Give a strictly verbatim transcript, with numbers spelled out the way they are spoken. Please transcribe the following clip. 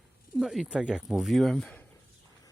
No i tak jak mówiłem,